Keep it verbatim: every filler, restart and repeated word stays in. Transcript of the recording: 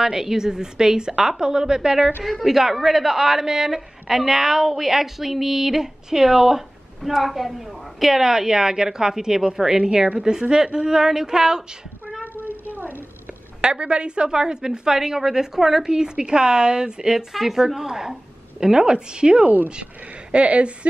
It uses the space up a little bit better. We got rid of the ottoman, and now we actually need to not get a new one. Get a, yeah, get a coffee table for in here. But this is it. This is our new couch. We're not going to. Everybody so far has been fighting over this corner piece because it's super small. No, it's huge. It is